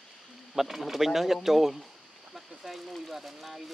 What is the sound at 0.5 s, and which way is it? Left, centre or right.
Speech, centre.